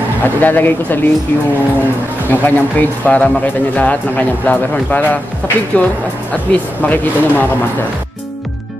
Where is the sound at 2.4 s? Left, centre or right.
Left.